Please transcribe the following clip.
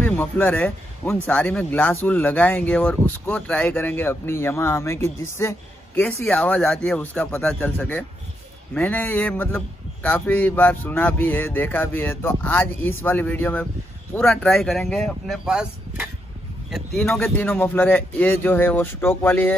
भी मफलर है उन सारी में ग्लास वूल लगाएंगे और उसको ट्राई करेंगे अपनी यामाहा में कि जिससे कैसी आवाज़ आती है उसका पता चल सके। मैंने ये मतलब काफ़ी बार सुना भी है, देखा भी है, तो आज इस वाली वीडियो में पूरा ट्राई करेंगे। अपने पास ये तीनों के तीनों मफलर है। ये जो है वो स्टॉक वाली है।